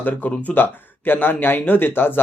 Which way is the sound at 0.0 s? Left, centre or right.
Left.